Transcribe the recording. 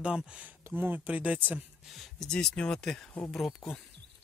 Тому прийдеться здійснювати обробку.